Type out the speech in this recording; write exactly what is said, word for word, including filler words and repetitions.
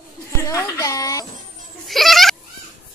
Hello guys.